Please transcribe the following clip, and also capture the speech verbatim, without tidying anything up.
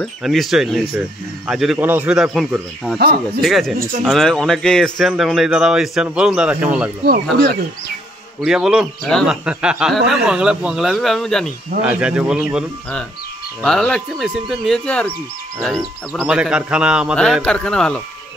হ্যাঁ, নিশ্চয়ই নিশ্চয়ই। আর যদি কোনো অসুবিধা হয় ফোন করবেন। হ্যাঁ, ঠিক আছে। ঠিক আছে। আপনারা অনেকেই এসছেন, দেখুন এই দাদাও এসছেন। বলুন দাদা, কেমন লাগলো? উড়িয়া বলুন। হ্যাঁ, বাংলা বাংলা আমি জানি। আচ্ছা আচ্ছা, বলুন বলুন। হ্যাঁ, ভালো লাগছে, মেশিনটা নিয়েছে আর কি। তাই আমাদের কারখানা, আমাদের হ্যাঁ, কারখানা ভালো।